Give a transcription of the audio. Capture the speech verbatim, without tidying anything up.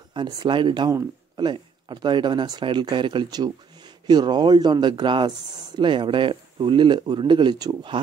And slide down, അല്ലേ? അടുത്തതായിട്ട് അവൻ ആ സ്ലൈഡിൽ കയറി കളിച്ചു. He rolled on the grass, അല്ലേ? അവിടെ പുല്ലിൽ ഉരുണ്ട് കളിച്ചു.